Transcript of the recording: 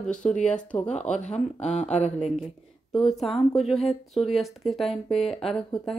सूर्यास्त होगा और हम अर्घ लेंगे। तो शाम को जो है सूर्यास्त के टाइम पे अर्घ होता है।